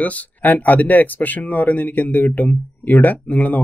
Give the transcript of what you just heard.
And അതിന്റെ expression എന്ന് പറയുന്നത് എനിക്ക് എന്ത് കിട്ടും? ഇവിടെ നിങ്ങൾ.